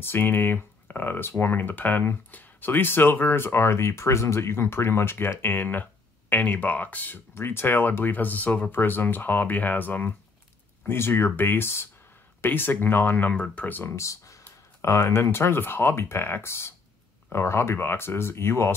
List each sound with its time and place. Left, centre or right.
0.0 s speech: left
13.9 s speech: left